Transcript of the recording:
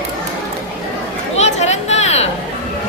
우와, 잘한다.